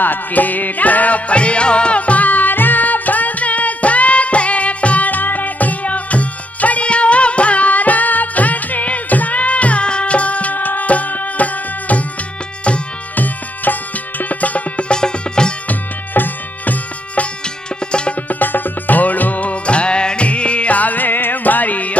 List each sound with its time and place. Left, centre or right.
0.0 s music: left
13.1 s music: left
14.9 s music: left
15.7 s music: left
18.3 s music: left